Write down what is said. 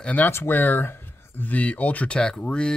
And that's where the UltraTac